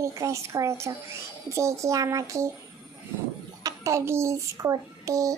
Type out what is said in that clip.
Request করেছো যে কি আমাকে একটা রিলস করতে।